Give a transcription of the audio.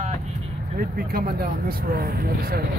They'd be coming down this road on the other side of the